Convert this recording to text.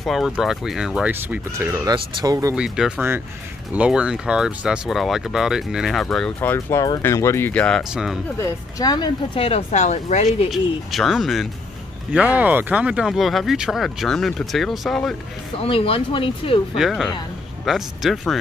Cauliflower, broccoli, and rice sweet potato. That's totally different. Lower in carbs. That's what I like about it. And then they have regular cauliflower. And what do you got? Some. Look at this German potato salad ready to eat. German? You all, comment down below. Have you tried German potato salad? It's only $1.22 for a can. That's different.